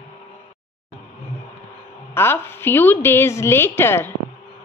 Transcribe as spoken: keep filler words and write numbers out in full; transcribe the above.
A few days later.